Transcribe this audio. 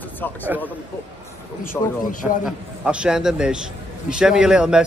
He's fucking sorry. I'll send him this. He sent me a little message.